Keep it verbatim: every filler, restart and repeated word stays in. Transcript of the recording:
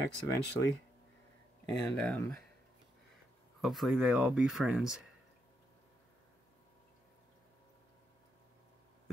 Eventually, and um, hopefully they'll all be friends.